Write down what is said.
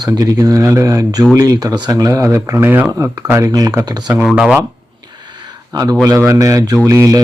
സഞ്ചരിക്കുന്നതിനാൽ ജോലിയിൽ തടസ്സങ്ങൾ, അത് പ്രണയ കാര്യങ്ങൾക്ക് തടസ്സങ്ങളുണ്ടാവാം. അതുപോലെ തന്നെ ജോലിയിൽ